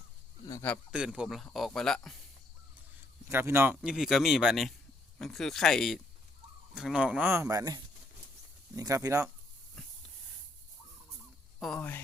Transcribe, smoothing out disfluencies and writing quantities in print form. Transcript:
นะครับ ตื่นผมละออกไปละ ครับพี่น้องนี่พี่ก็มีแบบนี้ มันคือไข่ ข้างนอกเนาะแบบนี้ นี่ครับพี่น้อง โอ้ย